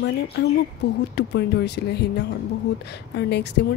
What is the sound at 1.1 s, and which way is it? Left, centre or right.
Speech, left.